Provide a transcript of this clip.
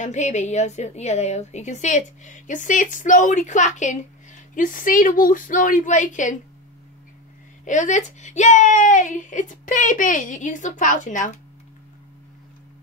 And PB, yes, yeah, there you go. You can see it. You can see it slowly cracking. You see the wall slowly breaking. Is it? Yay! It's PB! You can stop crouching now.